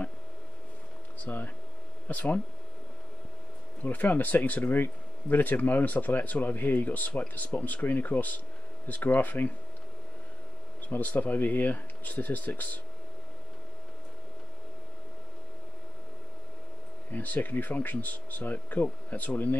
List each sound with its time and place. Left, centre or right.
1.2 s speech: left
3.8 s speech: left
10.9 s speech: left
17.1 s speech: left